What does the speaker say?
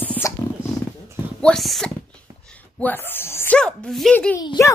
What's up? What's up, video?